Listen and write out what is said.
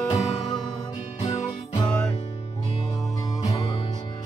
To fight wars.